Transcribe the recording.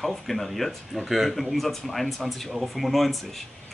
Kauf generiert mit einem Umsatz von 21,95 Euro.